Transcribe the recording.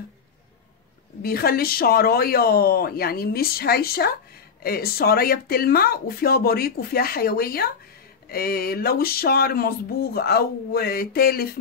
بيخلي الشعرايه يعني مش هايشه، الشعرية بتلمع وفيها بريق وفيها حيوية. لو الشعر مصبوغ أو تالف.